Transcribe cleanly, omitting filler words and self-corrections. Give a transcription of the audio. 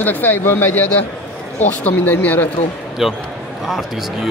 Fejből megy, de azt a mindegy, milyen retro. Ja, Artist Gear.